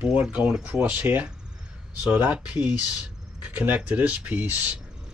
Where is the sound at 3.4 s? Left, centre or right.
Right.